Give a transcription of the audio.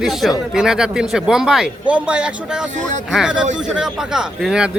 3300, 3300। Bombay. Bombay 100 টাকা sweet, 3200 টাকা পাকা। 3200।